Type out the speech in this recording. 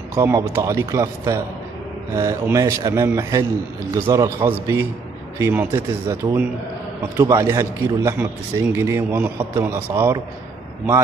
قام بتعليق لفتة قماش أمام محل الجزارة الخاص به في منطقة الزيتون، مكتوب عليها الكيلو اللحمة ب90 جنيه ونحطم الأسعار. ومع.